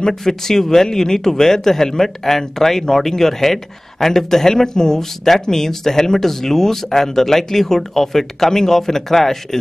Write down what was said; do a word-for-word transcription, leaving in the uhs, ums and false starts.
Helmet fits you well, you need to wear the helmet and try nodding your head. And if the helmet moves, that means the helmet is loose and the likelihood of it coming off in a crash is